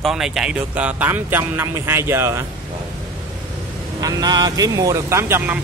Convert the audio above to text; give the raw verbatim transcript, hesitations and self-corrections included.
Con này chạy được tám trăm năm mươi hai giờ hả? Anh kiếm mua được tám trăm năm mươi.